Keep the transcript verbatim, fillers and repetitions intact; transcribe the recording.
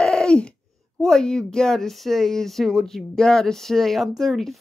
What you gotta say is what you gotta say. I'm thirty.